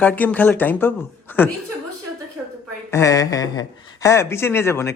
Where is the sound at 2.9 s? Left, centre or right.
Centre.